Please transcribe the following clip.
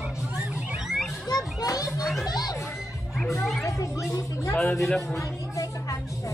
The baby pig. That's a guinea pig. Kala nila food. It's like a hamster.